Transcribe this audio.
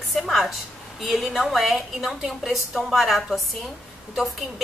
Que ser mate. E ele não é, e não tem um preço tão barato assim. Então eu fiquei